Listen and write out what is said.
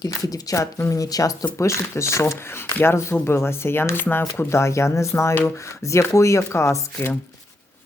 Оскільки, дівчат, ви мені часто пишете, що я розгубилася, я не знаю куди, я не знаю, з якої я казки.